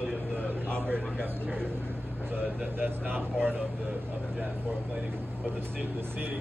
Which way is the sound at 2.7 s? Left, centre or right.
Right.